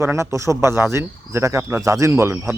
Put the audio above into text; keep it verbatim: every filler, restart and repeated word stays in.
করে না, তোষক বা জাজিন, যেটাকে আপনারা জাজিন বলেন।